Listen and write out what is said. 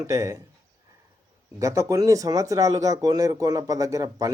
అంటే గత కొన్ని సంవత్సరాలుగా కోనేరు కోనప్ప దగ్గర పని.